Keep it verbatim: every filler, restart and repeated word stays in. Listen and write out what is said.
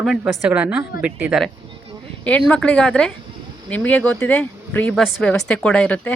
Government ಬಸ್ಸುಗಳನ್ನು ಬಿಟ್ಟಿದ್ದಾರೆ. ಹೆಣ್ಮಕ್ಳಿಗಾದರೆ ನಿಮಗೆ ಗೊತ್ತಿದೆ, ಫ್ರೀ ಬಸ್ ವ್ಯವಸ್ಥೆ ಕೂಡ ಇರುತ್ತೆ.